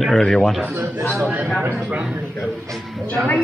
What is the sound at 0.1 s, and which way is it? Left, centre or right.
Speech, centre.